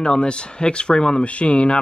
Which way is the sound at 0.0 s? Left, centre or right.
Left.